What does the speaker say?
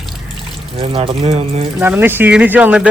നടന്ന് ക്ഷീണിച്ച് വന്നിട്ട്.